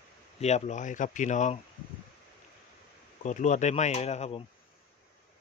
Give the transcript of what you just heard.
เรียบร้อยครับพี่น้อง กดลวดได้ไหมไว้แล้วครับผม